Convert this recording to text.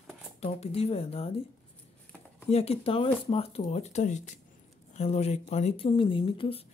Top de verdade. E aqui tá o smartwatch, tá, gente? Relógio aí 41 milímetros.